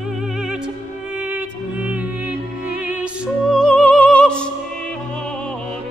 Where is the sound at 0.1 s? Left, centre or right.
Centre.